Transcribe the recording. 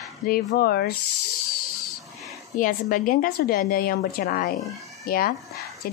Divorce. Ya, sebagian kan sudah ada yang bercerai, ya. Jadi